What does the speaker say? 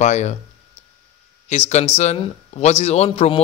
His concern was his own promotion.